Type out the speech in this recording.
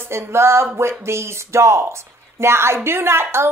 In love with these dolls. Now, I do not own